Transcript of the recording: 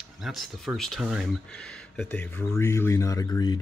And that's the first time that they've really not agreed.